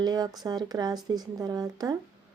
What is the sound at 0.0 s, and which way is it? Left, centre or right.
Speech, centre.